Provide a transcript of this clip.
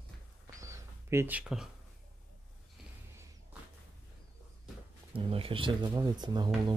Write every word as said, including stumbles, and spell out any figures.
Печка. Ну, нахер сейчас завалится на голову.